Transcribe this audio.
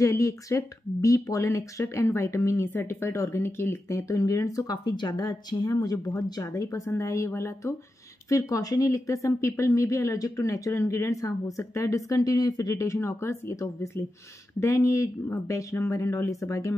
Jelly extract, bee pollen extract and vitamin E, certified organic ये लिखते हैं। तो इंग्रेडिएंट्स तो काफ़ी ज़्यादा अच्छे हैं, मुझे बहुत ज़्यादा ही पसंद आया ये वाला। तो फिर कॉशन ये लिखते हैं, some people may be allergic to natural ingredients, हाँ हो सकता है। Discontinue if irritation occurs, ये तो ऑब्वियसली। Then ये batch number and all ये सब आ गया।